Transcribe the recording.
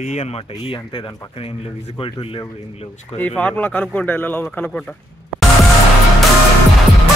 ఈ అనమాట, ఈ అంతే, దాని పక్కన ఏం లేవు, ఈక్వల్ టు లేవు, ఏం లేవు. ఈ ఫార్ములా కనుక్కుంటా, ఇలా కనుక్కుంటా.